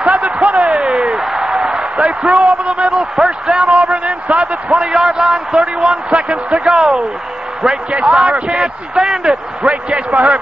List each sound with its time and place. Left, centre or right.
0.0 s basketball bounce: right
0.7 s a sound: centre
2.3 s a man's voice: right
6.7 s speech: centre
7.9 s a man's voice: right